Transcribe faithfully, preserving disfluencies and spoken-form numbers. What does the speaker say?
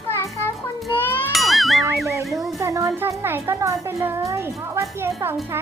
กว่าครับคุณแม่ ได้เลยลูกจะนอนชั้นไหนก็นอนไปเลย เพราะว่าเตียงสองชั้น